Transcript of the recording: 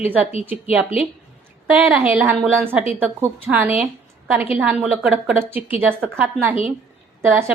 जाती चिक्की आपली तयार आहे. लहान मुलांसाठी तर खूप छान आहे, कारण की लहान मुलं कडक कडक चिक्की जास्त खात नाही. तर अशा.